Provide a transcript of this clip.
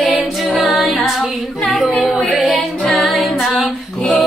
Nothing we can do now.